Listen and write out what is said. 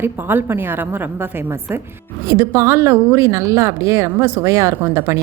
பால் பணியாரமும் ரொம்ப ஃபேமஸ்ஸு. இது பாலில் ஊறி நல்லா அப்படியே ரொம்ப சுவையாக இருக்கும் இந்த.